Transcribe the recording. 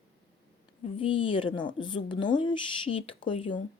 Вірно, зубною щіткою.